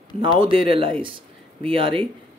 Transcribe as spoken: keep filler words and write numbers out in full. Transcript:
Now they realize we are a.